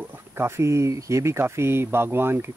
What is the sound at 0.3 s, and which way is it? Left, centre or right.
Speech, right.